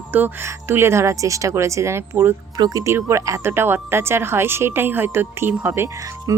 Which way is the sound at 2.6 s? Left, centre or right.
Right.